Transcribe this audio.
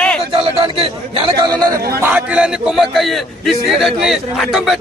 చల్లడానికి వెనకాల ఉన్న పార్టీలన్నీ కుమ్మక్కయ్యి ఈ శ్రీరెడ్డిని అడ్డం పెట్టి.